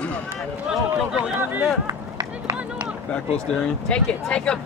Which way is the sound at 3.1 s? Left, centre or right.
Centre.